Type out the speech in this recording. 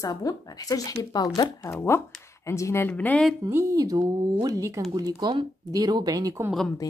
صابون، غنحتاج حليب powder، ها هو عندي هنا البنات نيدو اللي كنقول لكم ديروا بعينيكم مغمضين.